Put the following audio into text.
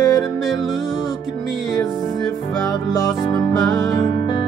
And they look at me as if I've lost my mind.